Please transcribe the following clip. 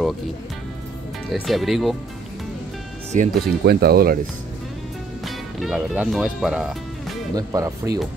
Aquí. Este abrigo, $150. Y la verdad no es para frío.